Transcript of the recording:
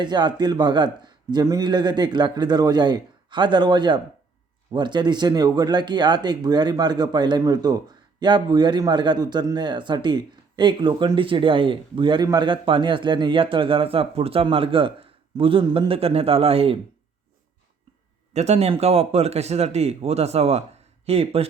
आतील भागात जमिनीलगत एक लाकडी दरवाजा आहे. हा दरवाजा वरच्या दिशेने उघडला की आत एक भुयारी मार्ग पाहायला मिळतो. या भुयारी मार्गात उतरण्यासाठी एक लोखंडी शिडी आहे. भुयारी मार्गात पाणी असल्याने या तळघराचा पुढचा मार्ग बुजून बंद करण्यात आला आहे. त्याचा नेमका वापर कशासाठी होत असावा हे स्पष्ट.